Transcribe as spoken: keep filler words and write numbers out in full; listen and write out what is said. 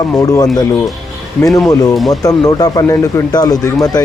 మూడు వందలు. మినుములు మొత్తం నూట పన్నెండు క్వింటాలు దిగుమతి.